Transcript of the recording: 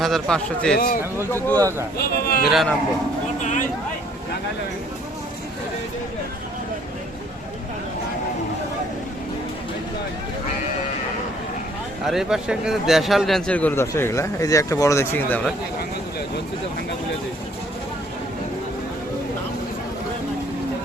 1500 চেয়েছি। আমি বলছি 2000। 92। আর এই পাশে কিন্তু দেশাল রেঞ্চের গরু দর্শক এগুলা। এই যে একটা বড় দেখছি কিন্তু আমরা।